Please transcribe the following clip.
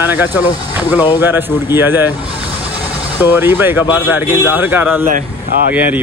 मैंने कहा चलो व्लॉग वगैरह शूट किया जाए। तो अरीब भाई का बाहर बैठ के इंतजार कर रहा है, आ गए हैं।